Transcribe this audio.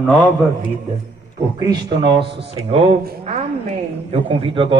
Nova vida. Por Cristo nosso Senhor. Amém. Eu convido agora.